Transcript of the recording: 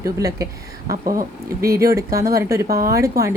യൂട്യൂബിലൊക്കെ. അപ്പോൾ വീഡിയോ എടുക്കാമെന്ന് പറഞ്ഞിട്ട് ഒരുപാട്.